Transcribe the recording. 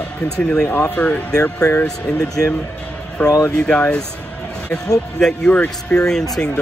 Continually offer their prayers in the gym for all of you guys. I hope that you're experiencing.